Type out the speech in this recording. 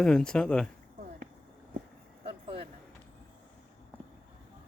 Ferns, aren't they? เฟิร์นต้นเฟิร์นอะ.